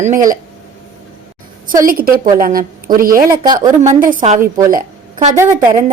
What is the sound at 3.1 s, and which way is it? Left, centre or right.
Speech, centre.